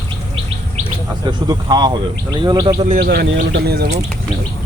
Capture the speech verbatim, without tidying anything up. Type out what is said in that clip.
আজকে শুধু খাওয়া হবে। তাহলে ইয়েলোটা তো নিয়ে যাবেন, ইয়েলোটা নিয়ে যাবো।